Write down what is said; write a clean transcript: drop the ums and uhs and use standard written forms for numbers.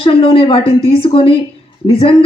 లోనే వాటిని తీసుకొని నిజంగా.